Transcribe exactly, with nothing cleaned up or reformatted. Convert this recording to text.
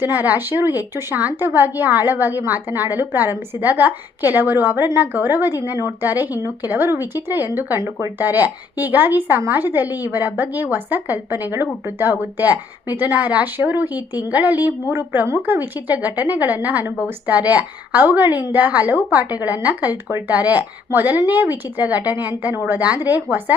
ಮಿಥುನ ರಾಶಿಯವರು ಹೆಚ್ಚು ಶಾಂತವಾಗಿ, ಆಳವಾಗಿ ಮಾತನಾಡಲು ಪ್ರಾರಂಭಿಸಿದಾಗ ಕೆಲವರು ಅವರನ್ನು ಗೌರವದಿಂದ ನೋಡ್ತಾರೆ, ಇನ್ನು ಕೆಲವರು ವಿಚಿತ್ರ ಎಂದು ಕಂಡುಕೊಳ್ತಾರೆ. ಹೀಗಾಗಿ ಸಮಾಜದಲ್ಲಿ ಇವರ ಬಗ್ಗೆ ಹೊಸ ಕಲ್ಪನೆಗಳು ಹುಟ್ಟುತ್ತಾ ಹೋಗುತ್ತೆ. ಮಿಥುನ ರಾಶಿಯವರು ಈ ತಿಂಗಳಲ್ಲಿ ಮೂರು ಪ್ರಮುಖ ವಿಚಿತ್ರ ಘಟನೆಗಳನ್ನು ಅನುಭವಿಸ್ತಾರೆ. ಅವುಗಳಿಂದ ಹಲವು ಪಾಠಗಳನ್ನು ಕಲಿತ್ಕೊಳ್ತಾರೆ. ಮೊದಲನೆಯ ವಿಚಿತ್ರ ಘಟನೆ ಅಂತ ನೋಡೋದಾದ್ರೆ, ಹೊಸ.